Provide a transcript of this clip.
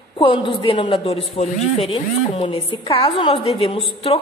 Quando os denominadores forem diferentes, como nesse caso, nós devemos trocar.